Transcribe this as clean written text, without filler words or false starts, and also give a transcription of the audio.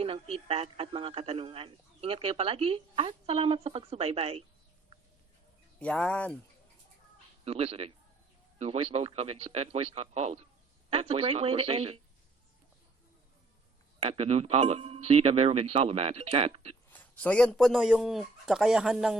Ng feedback at mga katanungan. Ingat kayo palagi at salamat sa pagsubaybay. Yan. Listening. Voice mode coming. End voice halt. End voice That's a great way to end conversation. At ganun pala. Sige, maraming salamat. Chat. So, yun po no, yung kakayahan ng